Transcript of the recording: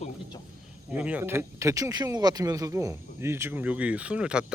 있죠. 이게 그냥 대충 키운 것 같으면서도 이 지금 여기 순을 다.